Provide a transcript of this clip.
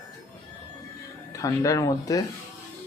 ঠান্ডার মধ্যে।